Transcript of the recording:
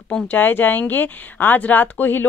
पहुंचाए जाएंगे। आज रात को ही।